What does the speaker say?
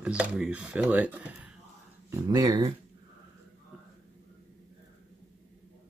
This is where you fill it. And there.